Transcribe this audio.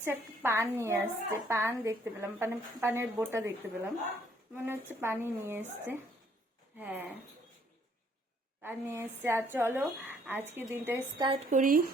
একটা পান নিয়ে আসছে, পান দেখতে পেলাম, পানের বোটা দেখতে পেলাম, মনে হচ্ছে পানি নিয়ে এসছে। হ্যাঁ, পান নিয়ে এসছে। আর চলো আজকে দিনটা স্টার্ট করি।